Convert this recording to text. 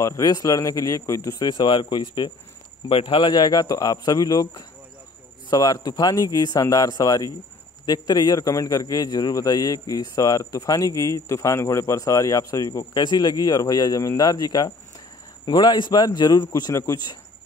और रेस लड़ने के लिए कोई दूसरे सवार को इस पर बैठाला जाएगा। तो आप सभी लोग सवार तूफानी की शानदार सवारी देखते रहिए और कमेंट करके ज़रूर बताइए कि सवार तूफानी की तूफान घोड़े पर सवारी आप सभी को कैसी लगी। और भैया जमींदार जी का घोड़ा इस बार ज़रूर कुछ न कुछ।